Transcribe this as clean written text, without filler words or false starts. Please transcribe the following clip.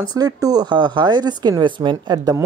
Translate to a high risk investment at the